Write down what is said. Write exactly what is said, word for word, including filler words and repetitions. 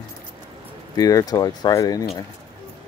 Be there till like Friday anyway.